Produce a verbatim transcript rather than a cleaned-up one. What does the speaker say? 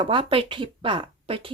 ว่าไปทริปอะไปทริป